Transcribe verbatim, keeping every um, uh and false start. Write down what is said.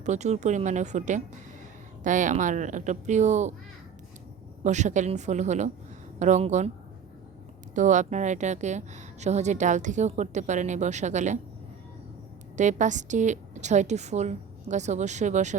প্রচুর পরিমাণে ফুটে। তাই আমার একটা প্রিয় বর্ষাকালীন ফুল হলো রঙ্গন। তো আপনারা এটাকে সহজে ডাল থেকেও করতে পারেন এই বর্ষাকালে। তো এই পাঁচটি ছয়টি ফুল গাছ অবশ্যই বর্ষা।